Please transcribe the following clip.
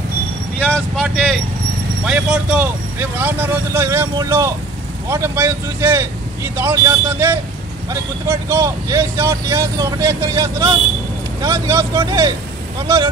TRS party భయపడుతూ రేపు రానున్న రోజుల్లో 23లో ఓటమి భయం చూసి ఈ దాడులు చేస్తుంది. మరి గుర్తుపెట్టుకో, కేసీఆర్ టీఆర్ఎస్ ఒకటే హెచ్చరిక చేస్తున్నాం, శాంతి కాసుకోండి. త్వరలో.